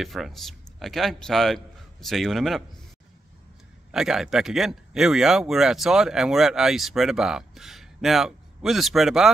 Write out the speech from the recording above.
Difference. Okay, so see you in a minute. Okay, back again. Here we are, we're outside and we're at a spreader bar. Now, with a spreader bar,